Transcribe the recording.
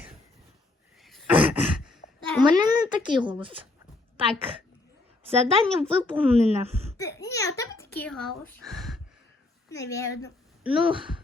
У мене не такий голос. Так. Задання виповнено. Ні, у тебе такий голос. Навірно. Ну,